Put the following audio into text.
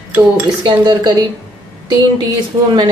तो इसके अंदर करीब 3 टीस्पून मैंने।